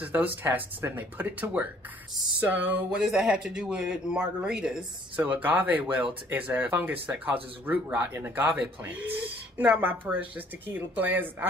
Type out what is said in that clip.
Those tests, then they put it to work. So what does that have to do with margaritas? So agave wilt is a fungus that causes root rot in agave plants. Not my precious tequila plants.